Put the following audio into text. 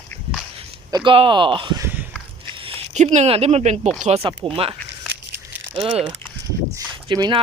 แล้วก็ คลิปหนึ่งอ่ะที่มันเป็นปกโทรศัพท์ผมอ่ะ เออ จะมีหน้า